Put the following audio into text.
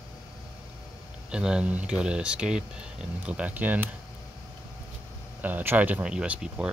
And then go to escape and go back in. Try a different USB port.